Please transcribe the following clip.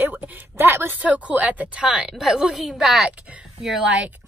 That was so cool at the time, but looking back, you're like,